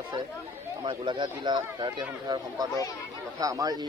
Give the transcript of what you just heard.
আছে আমাৰ গোলাঘাট জিলা কাৰাটে সন্থাৰ সম্পাদক তথা আমাৰ এই।